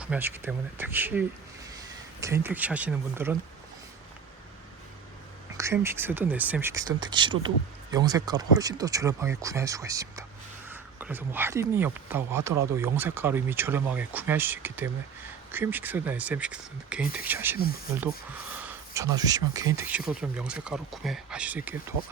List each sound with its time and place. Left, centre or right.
0.0 s speech: centre
2.2 s speech: centre
5.5 s speech: centre
18.6 s speech: centre